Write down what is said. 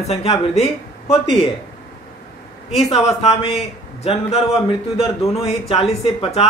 जनसंख्या वृद्धि होती है। इस अवस्था में जन्म दर व मृत्यु दर दोनों ही 40 से 50।